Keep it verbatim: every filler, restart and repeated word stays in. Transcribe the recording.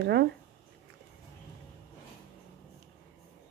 Jirra.